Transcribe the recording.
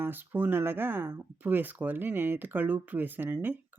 Spoon అలాగా ఉప్పు వేసుకోవాలి. నేనైతే కళ్ళు ఉప్పు వేసానండి.